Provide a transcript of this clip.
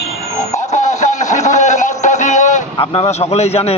Operation সিঁদুরের মধ্য দিয়ে। আপনারা সকলেই জানেন।